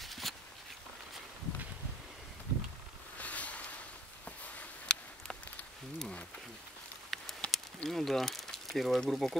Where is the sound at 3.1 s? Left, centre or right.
Left.